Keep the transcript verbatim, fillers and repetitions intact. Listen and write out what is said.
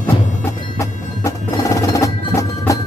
(no speech)